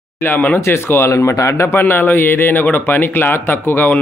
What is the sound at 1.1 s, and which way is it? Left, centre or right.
Speech, left.